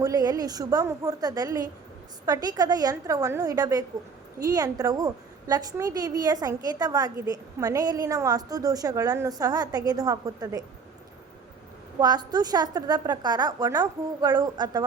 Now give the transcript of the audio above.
ಮೂಲೆಯಲ್ಲಿ ಶುಭ ಮುಹೂರ್ತದಲ್ಲಿ ಸ್ಫಟಿಕದ ಯಂತ್ರವನ್ನು ಇಡಬೇಕು. ಈ ಯಂತ್ರವು ಲಕ್ಷ್ಮೀ ದೇವಿಯ ಸಂಕೇತವಾಗಿದೆ. ಮನೆಯಲ್ಲಿನ ವಾಸ್ತು ದೋಷಗಳನ್ನು ಸಹ ತೆಗೆದುಹಾಕುತ್ತದೆ. ವಾಸ್ತುಶಾಸ್ತ್ರದ ಪ್ರಕಾರ ಒಣ ಹೂವುಗಳು ಅಥವಾ.